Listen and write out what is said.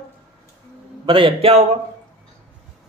बताइए अब क्या होगा?